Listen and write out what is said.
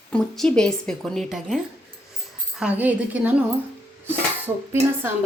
ಮುಚ್ಚಿ ಬೇಯಿಸಬೇಕು ನೀಟಾಗಿ. ಹಾಗೆ ಇದಕ್ಕೆ ನಾನು ಸೊಪ್ಪಿನ ಸಾಂಬಾರು.